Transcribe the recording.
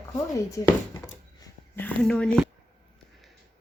দেখো এই যে ননি।